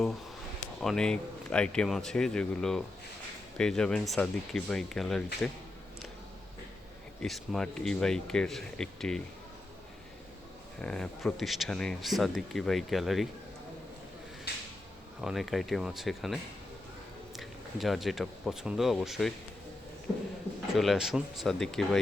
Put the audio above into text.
অনেক আইটেম আছে যেগুলো পেয়ে যাবেন সাদিক ই বাইক গ্যালারিতে। স্মার্ট ই বাইকের একটি প্রতিষ্ঠানে সাদিক ই বাইক গ্যালারি। অনেক আইটেম আছে এখানে, যার যেটা পছন্দ অবশ্যই চলে আসুন সাদিক ই বাইক।